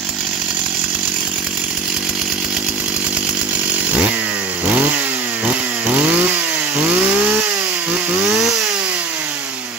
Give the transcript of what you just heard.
(no speech)